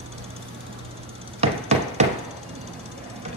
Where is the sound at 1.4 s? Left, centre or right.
Centre.